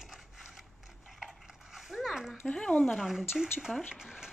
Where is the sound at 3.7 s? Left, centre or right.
Left.